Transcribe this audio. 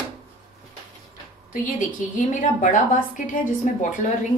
तो ये देखिए, ये मेरा बड़ा बास्केट है जिसमें बॉटल और रिंग।